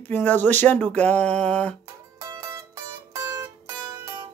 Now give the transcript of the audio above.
Zvifhinga zwo shanduka.